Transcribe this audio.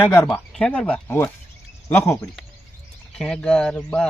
ખેગરબા. ખેગરબા. હોય, લખો પરી. ખેગરબા.